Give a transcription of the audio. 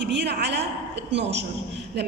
كبير على 12. لما.